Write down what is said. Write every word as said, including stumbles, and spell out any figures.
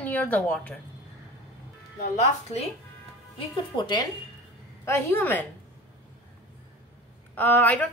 Near the water. Now lastly, we could put in a human. Uh, I don't.